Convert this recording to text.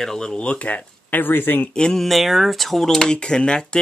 Get a little look at everything in there, totally connected.